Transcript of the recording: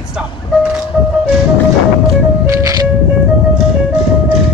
Stop.